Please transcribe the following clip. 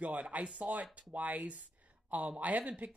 good. I saw it twice. I haven't picked